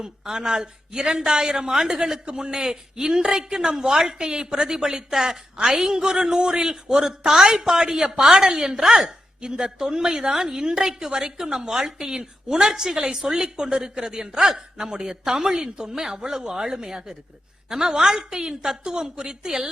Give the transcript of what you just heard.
ஆனால் 2000 ஆண்டுகளுக்கு முன்னே இன்றைக்கு நம் வாழ்க்கையை பிரதிபலித்த ஐங்குறு நூறில் ஒரு தாய் பாடிய பாடல் என்றால் இந்த தொன்மைதான் இன்றைக்கு வரைக்கும் நம் வாழ்க்கையின் உணர்ச்சிகளை சொல்லிக் கொண்டிருக்கிறது என்றால் நம்முடைய தமிழின் தொன்மை அவ்வளவு ஆளுமையாக இருக்கிறது. நம்ம வாழ்க்கையின் தத்துவம் குறித்து.